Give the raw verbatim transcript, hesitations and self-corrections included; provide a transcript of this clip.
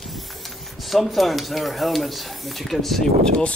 Sometimes there are helmets that you can see which also